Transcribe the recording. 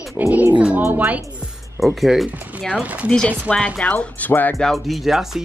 And he needs some all whites. Okay. Yep. DJ swagged out. Swagged out DJ. I see.